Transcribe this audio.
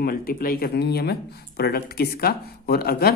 Multiply करनी है हमें प्रोडक्ट किसका, और अगर।